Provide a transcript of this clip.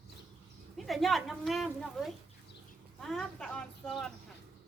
มีแต่ยอดงามๆพี่น้องเอ้ย มาตะออนซอนค่ะ